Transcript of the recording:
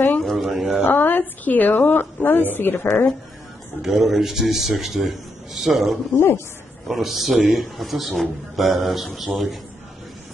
Everything, yeah. Oh, that's cute. That was sweet of her. Elgato HD60. So, nice. Let us see what this little badass looks like.